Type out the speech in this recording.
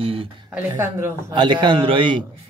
Alejandro. Alejandro ahí.